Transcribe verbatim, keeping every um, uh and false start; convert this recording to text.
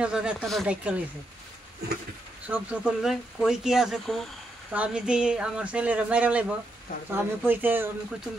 একটা ডাইকা লইছে, সব তো করলে কই কি আছে কো। তো আমি দিই আমার ছেলেরা মেরে লাইব, তো আমি কইতে আমি কই তুমি।